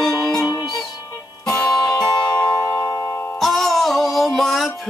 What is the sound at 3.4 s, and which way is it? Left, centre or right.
Music, centre.